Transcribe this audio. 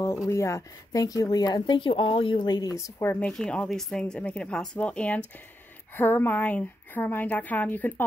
Leah. Thank you, Leah. And thank you all you ladies for making all these things and making it possible. And Hermine, hermine.com. You can